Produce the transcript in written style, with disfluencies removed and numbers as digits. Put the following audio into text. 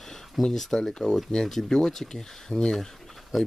Мы не стали колоть ни антибиотики, ни